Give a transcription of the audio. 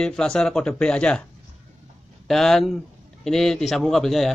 flasher kode B aja. Dan ini disambung kabelnya ya.